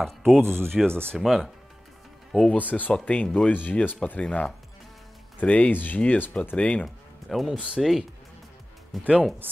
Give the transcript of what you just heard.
Todos os dias da semana? Ou você só tem 2 dias para treinar? 3 dias para treino? Eu não sei. Então,